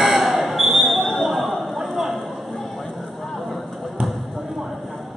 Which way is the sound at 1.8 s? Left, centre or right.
Centre.